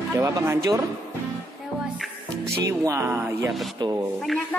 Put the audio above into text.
Dewa penghancur? Dewa Siwa, ya betul.